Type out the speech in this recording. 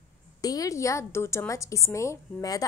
1.5 या 2 चम्मच इसमें मैदा।